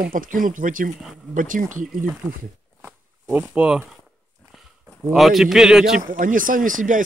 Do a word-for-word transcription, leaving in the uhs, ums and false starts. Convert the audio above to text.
Подкинут в эти ботинки или туфли. Опа. А теперь я, эти- они сами себя.